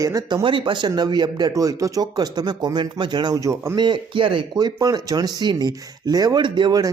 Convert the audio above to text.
અને તમારી પાસે નવી અપડેટ હોય તો ચોક્કસ તમે કોમેન્ટમાં જણાવજો. અમે ક્યારેય કોઈ પણ જણસીની લેવડ દેવડ.